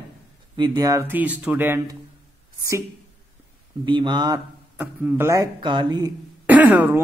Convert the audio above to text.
विद्यार्थी स्टूडेंट, सिक बीमार, ब्लैक काली।